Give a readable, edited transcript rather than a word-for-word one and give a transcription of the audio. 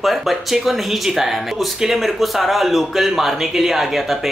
पर बच्चे को नहीं जिताया मैं। उसके लिए मेरे को सारा लोकल मारने के लिए आ गया था।